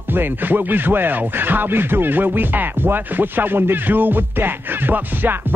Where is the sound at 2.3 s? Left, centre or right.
Right.